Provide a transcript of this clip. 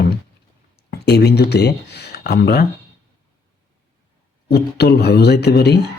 এই বিন্দুতে আমরা উত্তলভাবেও যাইতে পারি।